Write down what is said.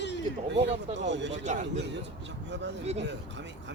이게 넘어갔다가 오니까 안 되는 거야. 연습 자꾸 해봐야 되는데 감이.